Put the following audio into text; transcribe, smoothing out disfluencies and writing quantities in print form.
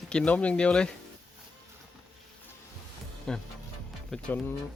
กิ๋นนมอย่างเดียวเลย ไปจน